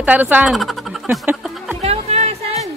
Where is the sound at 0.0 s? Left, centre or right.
Centre.